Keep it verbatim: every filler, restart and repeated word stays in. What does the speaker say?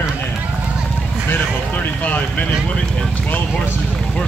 Made up of thirty-five men and women and twelve horses.